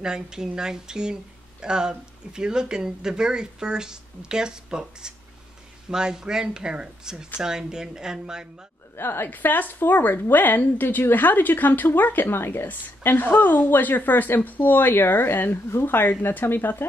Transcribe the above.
1919, if you look in the very first guest books, my grandparents are signed in, and my mother. Fast forward, how did you come to work at Migus? And who was your first employer, and who hired? Now tell me about that.